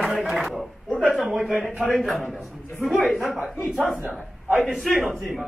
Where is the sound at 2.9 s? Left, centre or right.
Centre.